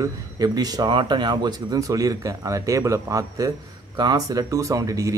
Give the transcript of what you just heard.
எப்படி ஷார்ட்டாக ஞாபகம் வச்சுக்கிறதுன்னு சொல்லியிருக்கேன். அந்த டேபிளை பார்த்து காசில் 270 டிகிரி.